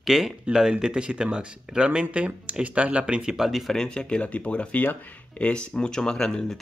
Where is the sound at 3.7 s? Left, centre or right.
Centre.